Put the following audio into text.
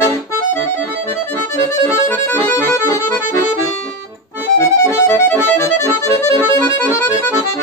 (no speech)